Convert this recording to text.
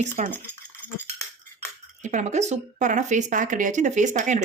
Mix பண்ணணும். இப்போ நமக்கு சூப்பரான face pack ready ஆச்சு. இந்த ஃபேஸ் பேக்கை என்னோட